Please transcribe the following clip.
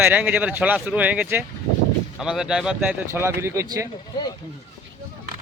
বাইরে গেছে, এবারে ছোলা শুরু হয়ে গেছে। আমাদের ড্রাইভার দায় তো ছোলা বিলি করছে।